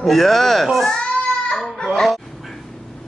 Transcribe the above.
Yes.